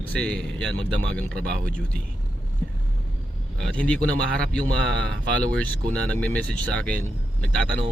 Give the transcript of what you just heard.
Kasi yan, magdamagang trabaho, duty. At hindi ko na maharap yung mga followers ko na nagme-message sa akin, nagtatanong.